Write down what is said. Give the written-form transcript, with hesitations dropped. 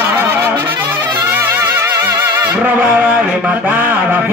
Robaba y mataba.